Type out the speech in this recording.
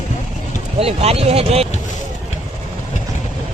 ઓલી ભારી હે જોઈ.